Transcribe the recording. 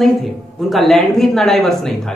नहीं थे, उनका लैंड भी इतना डाइवर्स नहीं था।